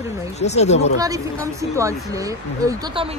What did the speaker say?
Noi. Și este Nu adevărat. Clarificăm situațiile, îi tot.